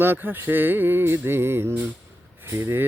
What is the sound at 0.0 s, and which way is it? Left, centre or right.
Speech, right.